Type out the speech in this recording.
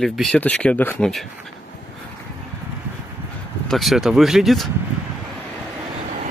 В беседочке отдохнуть. Так все это выглядит.